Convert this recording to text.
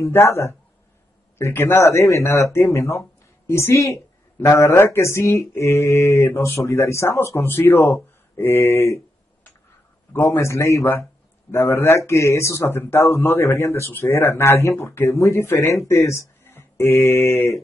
Blindada. El que nada debe, nada teme, ¿no? Y sí, la verdad que sí, nos solidarizamos con Ciro Gómez Leyva. La verdad que esos atentados no deberían de suceder a nadie porque muy diferentes.